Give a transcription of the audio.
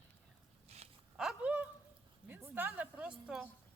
Або він стане просто.